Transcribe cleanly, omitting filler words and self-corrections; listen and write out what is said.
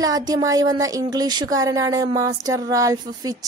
ആദ്യമായി വന്ന ഇംഗ്ലീഷുകാരനാണ് master Ralph Fitch.